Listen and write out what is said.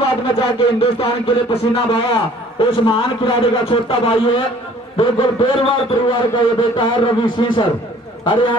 में जाके हिंदुस्तान के लिए पसीना बहाया, उस महान खिलाड़ी का छोटा भाई है, बिल्कुल बेरवाल परिवार का ये बेटा है रवि सिंह सर। हरियाणा।